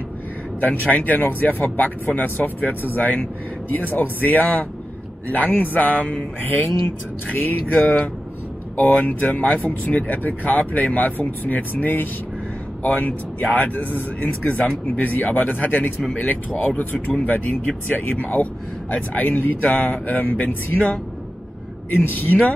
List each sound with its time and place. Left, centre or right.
0.6 s speech: left